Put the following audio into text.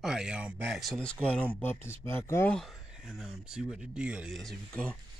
All right, y'all, I'm back. So let's go ahead and unbuff this back off and see what the deal is. Here we go.